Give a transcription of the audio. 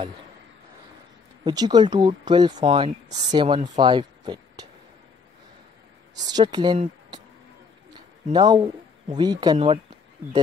Which equal to 12.75 feet. Strut length. Now we convert the